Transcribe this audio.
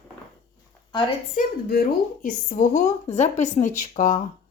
А рецепт беру із свого записничка.